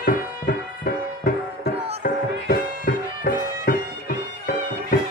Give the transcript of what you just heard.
(no speech)